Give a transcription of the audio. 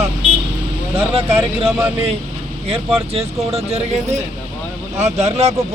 ధర్నా కార్యక్రమాన్ని ఏర్పాటు చేసుకోవడం జరిగింది. ఆ ధర్నాకు.